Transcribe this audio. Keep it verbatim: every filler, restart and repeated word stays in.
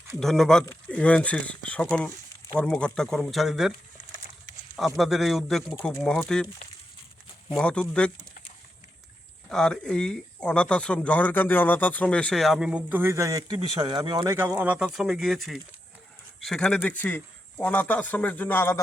ধন্যবাদ ইউএনসির সকল কর্মকর্তা কর্মচারীদের। আপনাদের এই উদ্যোগ খুব মহতি মহৎ উদ্যোগ। আর এই অনাথ আশ্রম, জহরেরকান্দি অনাথ আশ্রমে এসে আমি মুগ্ধ হয়ে যাই একটি বিষয়ে। আমি অনেক অনাথ আশ্রমে গিয়েছি, সেখানে দেখছি অনাথ আশ্রমের জন্য আলাদা।